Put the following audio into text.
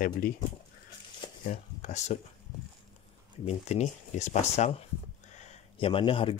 Saya beli ya, kasut badminton ni dia sepasang, yang mana harga.